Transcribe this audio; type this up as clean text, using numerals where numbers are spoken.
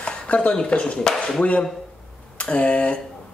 Kartonik też już nie potrzebuję.